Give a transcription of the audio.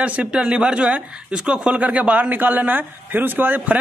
Shifter liver जो है इसको खोल करके बाहर निकाल लेना है। फिर उसके बाद फ्रंट।